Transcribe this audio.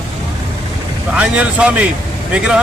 ఆంజనేయ స్వామి విగ్రహం.